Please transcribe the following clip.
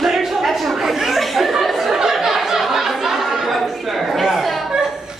Yeah.